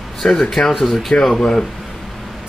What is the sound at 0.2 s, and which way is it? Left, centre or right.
Speech, left.